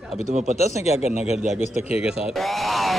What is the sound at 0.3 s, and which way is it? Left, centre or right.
Speech, right.